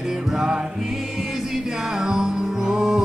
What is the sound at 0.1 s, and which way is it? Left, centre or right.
Music, centre.